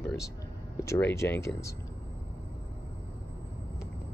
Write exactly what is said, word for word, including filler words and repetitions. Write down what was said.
With Jaray Jenkins.